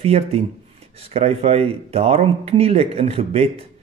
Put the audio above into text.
14 skryf hy: "Daarom kniel ek in gebed.